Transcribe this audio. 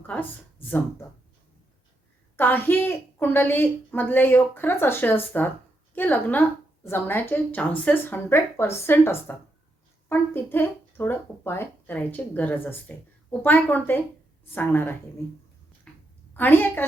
हमखास जमतं. काही कुंडलीमधले योग खरंच असे असतात की लग्न जमण्याचे चान्सेस 100% असतात, पण तिथे थोडं उपाय करायची गरज असते. उपाय कोणते सांगणार आहे मी. आणि एक.